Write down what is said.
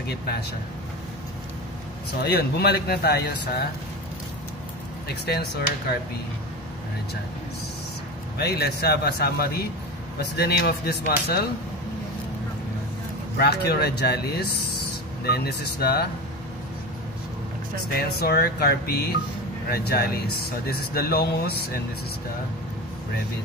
Gitna siya. So, ayun, bumalik na tayo sa extensor carpi radialis. Okay, let's have a summary. What's the name of this muscle? Brachioradialis. Then this is the extensor carpi radialis. So this is the longus and this is the brevis.